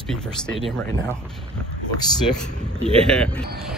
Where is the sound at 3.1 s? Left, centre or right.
Centre.